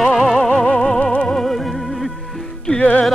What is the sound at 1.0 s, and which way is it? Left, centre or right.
Music, centre.